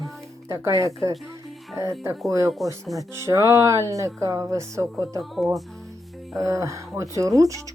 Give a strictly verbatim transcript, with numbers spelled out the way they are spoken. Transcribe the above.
Така, як е, такого якогось начальника, високого такого. Е, оцю ручечку.